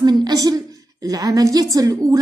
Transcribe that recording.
من أجل العملية الأولى.